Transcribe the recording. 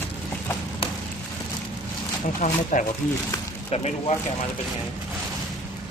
ข้างๆไม่แตกว่ะพี่ แต่ไม่รู้ว่าแกะมาจะเป็นไง